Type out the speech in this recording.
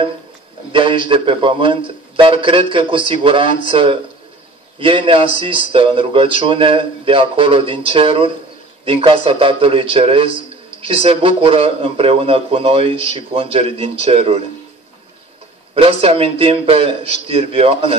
De aici, de pe pământ, dar cred că cu siguranță ei ne asistă în rugăciune de acolo din ceruri, din casa Tatălui Ceresc, și se bucură împreună cu noi și cu îngerii din ceruri. Vreau să amintim pe Știrb Ioan.